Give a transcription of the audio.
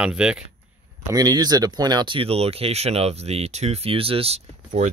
Vic. I'm going to use it to point out to you the location of the two fuses for